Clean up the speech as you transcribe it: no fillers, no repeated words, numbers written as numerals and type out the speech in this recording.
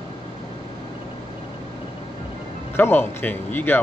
Come on, King. You got